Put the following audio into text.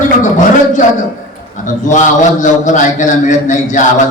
मग भरत जाधव. आता जो आवाज लवकर ऐकायला मिळत नाही, ज्या आवाज.